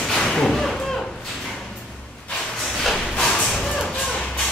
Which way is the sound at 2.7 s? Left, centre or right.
Centre.